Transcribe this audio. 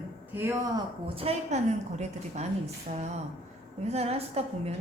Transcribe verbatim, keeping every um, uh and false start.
대여하고 차입하는 거래들이 많이 있어요. 회사를 하시다 보면.